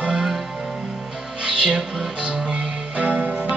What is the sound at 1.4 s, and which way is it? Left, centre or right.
Music, right.